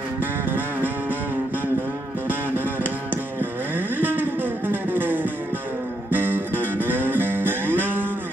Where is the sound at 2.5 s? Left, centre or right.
Right.